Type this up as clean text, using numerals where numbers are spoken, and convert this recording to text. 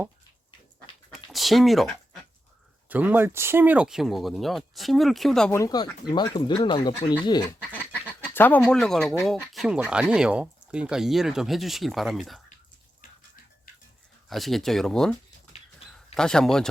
취미로, 정말 취미로 키운 거거든요. 취미를 키우다 보니까 이만큼 늘어난 것 뿐이지 잡아 몰려가지고 키운 건 아니에요. 그러니까 이해를 좀 해주시길 바랍니다. 아시겠죠, 여러분? 다시 한번.